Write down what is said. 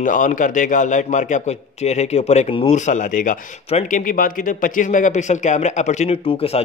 On कर देगा, light मार के आपको चेहरे के ऊपर एक नूर सा ला देगा। फ्रंट कैम की बात की तो 25 megapixel camera aperture 2 के साथ।